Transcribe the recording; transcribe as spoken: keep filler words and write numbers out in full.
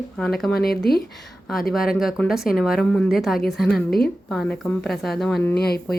పానకం అనేది ఆదివారం కాకుండా శనివారం ముందే తాగేశానండి. పానకం ప్రసాదం అన్నీ అయిపోయాయి.